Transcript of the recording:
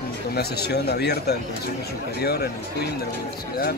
Con una sesión abierta del Consejo Superior en el CUIM de la universidad.